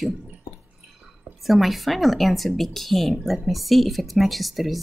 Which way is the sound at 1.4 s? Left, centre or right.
Centre.